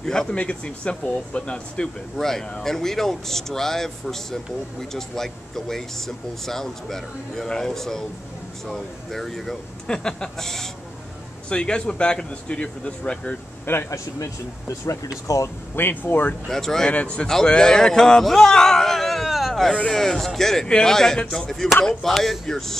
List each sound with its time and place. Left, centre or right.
0.0 s a man's voice: centre
2.1 s speech: centre
11.4 s a man's voice: centre
13.8 s speech: left
15.7 s speech: left
16.4 s speech: centre
16.9 s a man's voice: left
17.5 s speech: centre